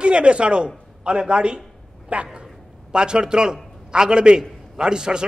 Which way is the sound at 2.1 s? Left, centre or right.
Right.